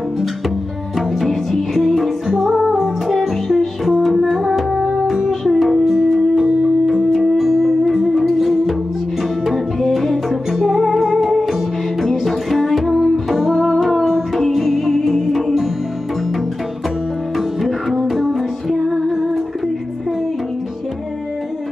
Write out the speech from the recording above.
Gdzie w cichej niezgodzie przyszło nam żyć. Na piecu gdzieś mieszkają plotki, wychodzą na świat, gdy chce im się.